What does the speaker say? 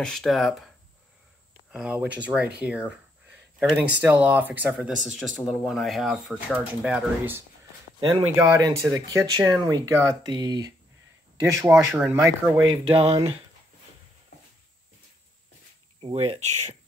Finished up, which is right here. Everything's still off except for this is just a little one I have for charging batteries. Then we got into the kitchen. We got the dishwasher and microwave done, which